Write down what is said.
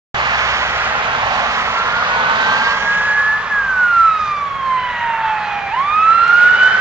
(no speech)